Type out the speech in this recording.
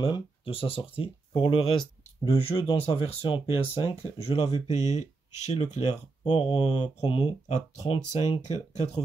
Même de sa sortie. Pour le reste, le jeu dans sa version PS5, je l'avais payé chez Leclerc hors promo à 35,99.